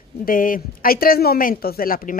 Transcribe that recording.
Hay tres momentos de la primera.